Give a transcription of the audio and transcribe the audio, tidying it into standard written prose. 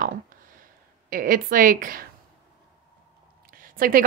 It's like they